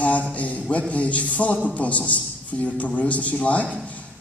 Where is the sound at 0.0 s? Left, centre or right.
Left.